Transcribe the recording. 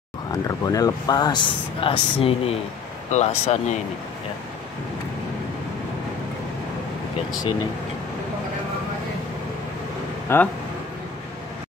Underbone lepas asnya ini, elasannya ini ya. Bagian sini. Hah?